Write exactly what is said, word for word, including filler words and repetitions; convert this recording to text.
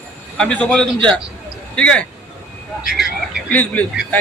आम्ही सोबत आहे तुमच्या. ठीक आहे, प्लीज प्लीज.